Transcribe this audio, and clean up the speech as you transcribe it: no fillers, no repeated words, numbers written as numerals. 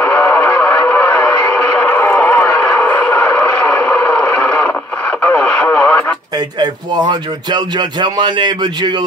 Hey, 400. Tell my neighbor Gigolo.